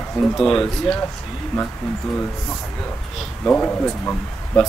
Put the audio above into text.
Puntos, más puntos logros, pues va.